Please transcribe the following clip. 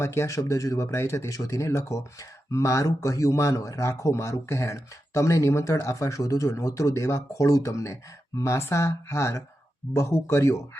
કયા શબ્દ જૂથ વપરાય છે તે શોધીને લખો. મારું કહ્યું માનો, રાખો મારું કહેણ. તમને નિમંત્રણ આપવા શોધું છું, નોતરું દેવા ખોળું તમને. માંસાહાર બહુ કર્યો.